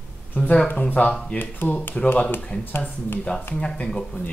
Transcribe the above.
준사역 동사 얘 to 들어가도 괜찮습니다. 생략된 것뿐이에요.